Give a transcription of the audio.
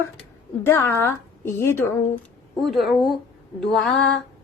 Da'a, yed'u, ud'u, dua.